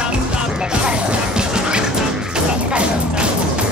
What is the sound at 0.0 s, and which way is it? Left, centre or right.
Music, right.